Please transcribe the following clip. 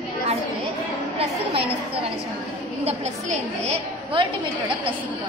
அடுத்து ப்ளஸ்ஸுக்கு மைனஸுக்கு கனெக்ஷன் கொடுக்குறோம். இந்த ப்ளஸ்லேருந்து வோல்ட் மீட்டரோட ப்ளஸ்ஸுக்கு போகணும்.